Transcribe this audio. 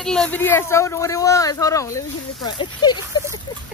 Little video showed what it was. Hold on, let me get in the front.